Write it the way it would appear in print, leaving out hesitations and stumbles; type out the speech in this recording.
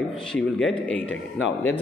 she will get 8 again. Now let's